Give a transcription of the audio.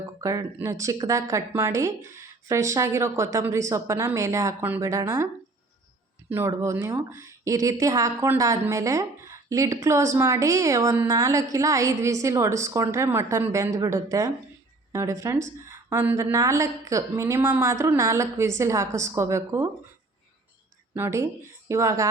ಚಿಕ್ಕದಾಗಿ ಕಟ್ ಮಾಡಿ ಫ್ರೆಶ್ ಆಗಿರೋ ಕೊತ್ತಂಬರಿ ಸೊಪ್ಪನ್ನು ಮೇಲೆ ಹಾಕ್ಕೊಂಡು ಬಿಡೋಣ. ನೋಡ್ಬೋದು ನೀವು. ಈ ರೀತಿ ಹಾಕ್ಕೊಂಡಾದಮೇಲೆ ಲಿಡ್ ಕ್ಲೋಸ್ ಮಾಡಿ ಒಂದು 4 ಇಲ್ಲ 5 ವಿಸಿಲ್ ಹೊಡೆಸ್ಕೊಂಡ್ರೆ ಮಟನ್ ಬೆಂದುಬಿಡುತ್ತೆ. ನೋಡಿ ಫ್ರೆಂಡ್ಸ್, ಒಂದು 4 ಮಿನಿಮಮ್ ಆದರೂ 4 ವಿಸಿಲ್ ಹಾಕಿಸ್ಕೋಬೇಕು. ನೋಡಿ ಇವಾಗ.